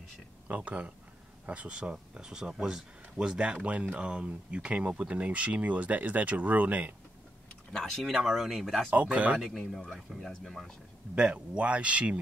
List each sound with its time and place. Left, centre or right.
0.5 s speech: right
7.8 s speech: centre
8.9 s speech: right
9.4 s speech: centre
11.1 s speech: right